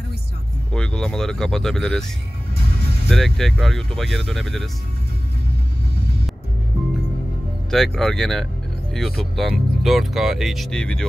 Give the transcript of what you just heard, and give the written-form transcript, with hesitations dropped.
Uygulamaları kapatabiliriz. Direkt tekrar YouTube'a geri dönebiliriz. Tekrar gene YouTube'dan 4K HD video.